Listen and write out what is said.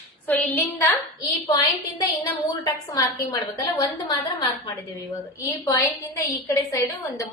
So ಇಲ್ಲಿಂದ ಈ point ಇಂದ ಇನ್ನ ಮೂರು ಟಕ್ಸ್ ಮಾರ್ಕಿಂಗ್ ಮಾಡ್ಬೇಕಲ್ಲ, ಒಂದು ಮಾತ್ರ ಮಾರ್ಕ್ ಮಾಡಿದೀವಿ ಇವಾಗ. ಈ ಪಾಯಿಂಟ್ ಇಂದ ಈ ಕಡೆ ಸೈಡ್ ಒಂದು.